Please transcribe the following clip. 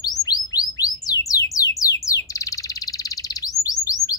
(no speech)